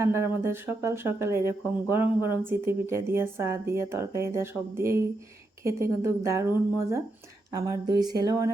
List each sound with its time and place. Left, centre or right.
0.0 s speech: centre
7.5 s speech: centre